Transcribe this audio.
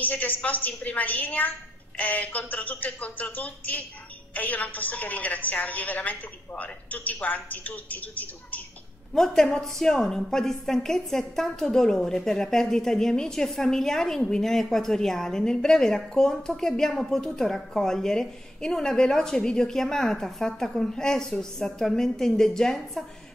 Vi siete esposti in prima linea contro tutto e contro tutti e io non posso che ringraziarvi veramente di cuore, tutti quanti, tutti, tutti, tutti. Molta emozione, un po' di stanchezza e tanto dolore per la perdita di amici e familiari in Guinea Equatoriale, nel breve racconto che abbiamo potuto raccogliere in una veloce videochiamata fatta con Jesus, attualmente in degenza.